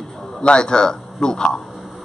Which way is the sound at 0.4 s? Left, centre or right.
Left.